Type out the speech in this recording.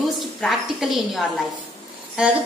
Used practically in your life. அதாவது.